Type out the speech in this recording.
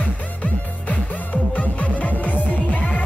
(no speech)